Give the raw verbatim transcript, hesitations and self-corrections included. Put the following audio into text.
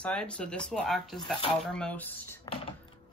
Side. So this will act as the outermost.